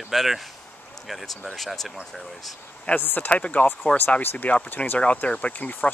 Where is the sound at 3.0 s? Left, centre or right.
Left.